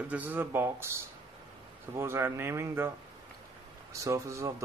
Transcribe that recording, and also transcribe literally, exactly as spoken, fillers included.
If this is a box, suppose I am naming the surfaces of the